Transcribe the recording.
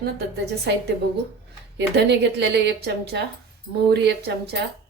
ना, तर त्याचे साहित्य बघू. हे धने घेतलेले 1 चमचा, मोहरी 1 चमचा.